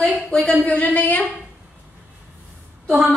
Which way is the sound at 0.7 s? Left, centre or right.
Left.